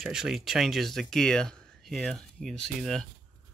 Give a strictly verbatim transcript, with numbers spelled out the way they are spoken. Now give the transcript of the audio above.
Which actually changes the gear here. You can see there.